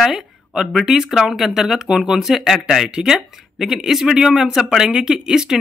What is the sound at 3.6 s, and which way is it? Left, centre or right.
Speech, centre.